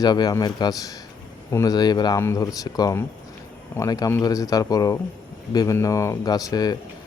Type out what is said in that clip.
যাবে আমের গাছ অনুযায়ী এবার আম ধরছে কম, অনেক আম ধরেছে, তারপরও বিভিন্ন গাছে।